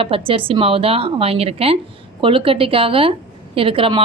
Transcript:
பச்சரிசி மாவு தான் வாங்கியிருக்கேன். கொழுக்கட்டைக்காக இருக்கிற.